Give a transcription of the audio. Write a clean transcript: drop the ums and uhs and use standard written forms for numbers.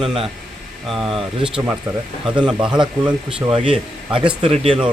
Register ಮಾಡ್ತಾರೆ. ಅದನ್ನು ಬಹಳ ಕೂಲಂಕುಷವಾಗಿ ಅಗಸ್ತ್ಯ ರೆಡ್ಡಿ ಅನ್ನೋರು.